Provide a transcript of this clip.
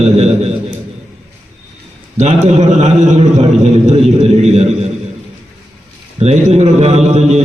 చేయాలి. దాంతోపాటు నాణ్యత కూడా పాటించాలి. ఇప్పుడే చెప్తారు రెడ్డి గారు. రైతు కూడా బాగా ఆలోచన.